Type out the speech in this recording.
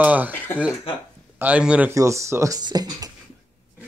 I'm gonna feel so sick.